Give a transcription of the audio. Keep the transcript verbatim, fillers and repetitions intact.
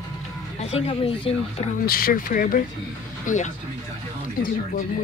I think I'm using put on shirt forever. And yeah. And then one more.